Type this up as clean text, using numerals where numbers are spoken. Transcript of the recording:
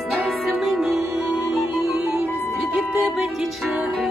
Знайся мені, звідки в тебе ті чари.